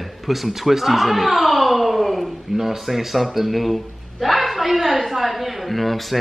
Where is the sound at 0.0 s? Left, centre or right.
Centre.